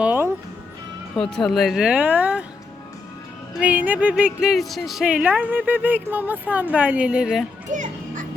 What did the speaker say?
Potaları ve yine bebekler için şeyler ve bebek mama sandalyeleri.